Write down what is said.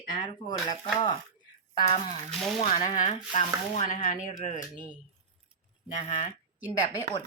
นะทุกคนแล้วก็ ตำมั่วนะคะตำมั่วนะคะ นี่เลยนี่ นะคะ กินแบบไม่อด